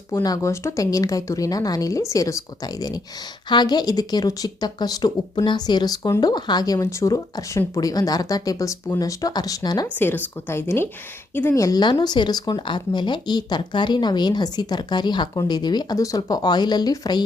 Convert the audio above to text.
Spoon ಆಗುವಷ್ಟು ತೆಂಗಿನಕಾಯಿ ತುರಿನ ನಾನಿಲ್ಲಿ ಸೇರಿಸ್ಕೋತಾ ಇದ್ದೀನಿ. ಹಾಗೆ ಇದಕ್ಕೆ ರುಚಿಗೆ ತಕ್ಕಷ್ಟು ಉಪ್ಪನ್ನ ಸೇರಿಸ್ಕೊಂಡು, ಹಾಗೆ ಒಂಚೂರು ಅರ್ಶಿಣ ಪುಡಿ, ಒಂದು ಅರ್ಧ ಟೇಬಲ್ ಸ್ಪೂನಷ್ಟು ಅರಿಶಿನ ಸೇರಿಸ್ಕೋತಾ ಇದ್ದೀನಿ. ಇದನ್ನೆಲ್ಲನೂ ಸೇರಿಸ್ಕೊಂಡು ಆದಮೇಲೆ ಈ ತರಕಾರಿ, ನಾವೇನು ಹಸಿ ತರಕಾರಿ ಹಾಕ್ಕೊಂಡಿದ್ದೀವಿ, ಅದು ಸ್ವಲ್ಪ ಆಯಿಲಲ್ಲಿ ಫ್ರೈ.